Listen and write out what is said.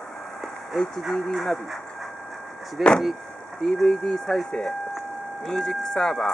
HDD ナビ、地デジ、DVD 再生、ミュージックサーバー。